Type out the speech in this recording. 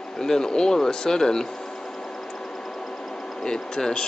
And then all of a sudden, it